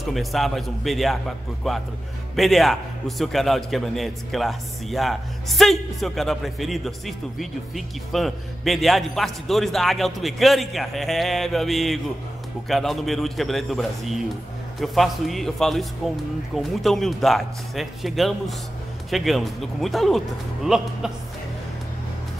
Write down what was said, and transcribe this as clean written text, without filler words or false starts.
Começar mais um BDA 4x4. BDA, o seu canal de caminhonetes classe A. Sim, o seu canal preferido. Assista o vídeo, fique fã. BDA de bastidores da Águia Automecânica. É, meu amigo, o canal número 1 de caminhonete do Brasil. Eu falo isso com muita humildade, certo? Chegamos com muita luta. Nossa.